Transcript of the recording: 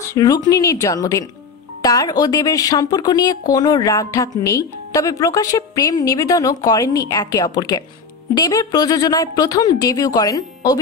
রুক্মিণীর জন্মদিন। তার ও দেবের সম্পর্ক নিয়ে কোনো রাগঢাক নেই, তবে প্রকাশ্যে প্রেম নিবেদনও করেননি একে অপরকে। দেবের প্রযোজনায় প্রথম ডেবিউ করেন।